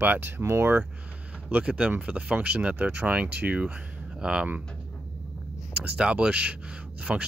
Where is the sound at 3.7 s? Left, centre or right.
Centre.